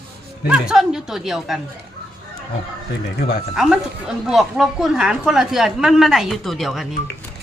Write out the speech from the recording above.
มันชนอยู่ตัวเดียวกัน เอ้าเป็นไงคือว่ากัน เอามันบวกลบคูณหารคนละเทือมันมาได้อยู่ตัวเดียวกันนี่